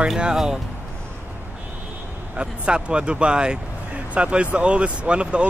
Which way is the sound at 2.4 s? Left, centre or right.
Centre.